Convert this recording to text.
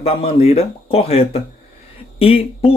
Da maneira correta. E por